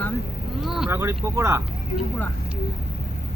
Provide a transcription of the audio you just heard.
আমরা করি পকোড়া। পকোড়া।